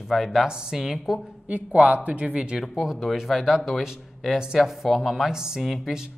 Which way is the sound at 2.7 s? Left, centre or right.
Centre.